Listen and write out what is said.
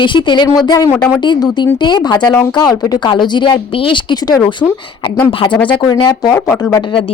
বেশি তেলের মধ্যে আমি মোটামুটি 2-3টে ভাজা লঙ্কা, অল্প একটু কালো জিরে আর বেশ কিছুটা রসুন একদম ভাজা ভাজা করে নেওয়ার পর পটল বাটাটা দিয়ে।